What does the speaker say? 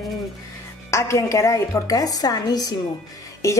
A quien queráis, porque es sanísimo. Y